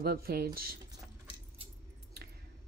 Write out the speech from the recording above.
Book page.